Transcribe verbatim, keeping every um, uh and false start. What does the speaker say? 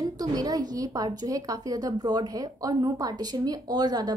तो मेरा ये पार्ट जो है काफ़ी ज़्यादा ब्रॉड है और नो पार्टीशन में और ज़्यादा।